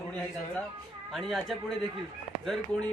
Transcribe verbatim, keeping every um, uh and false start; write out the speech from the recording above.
ऋणी आहे त्यांचा. आणि याच्या पुढे देखील जर कोणी.